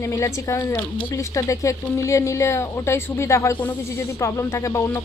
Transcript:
মেলাচ্ছি, কারণ বুক লিস্টটা দেখে একটু মিলিয়ে নিলে ওটাই সুবিধা হয়। কোনো কিছু যদি প্রবলেম থাকে বা অন্য।